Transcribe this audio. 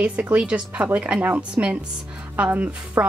Basically just public announcements from